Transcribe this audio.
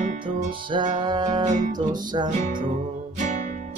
Santo, Santo, Santo.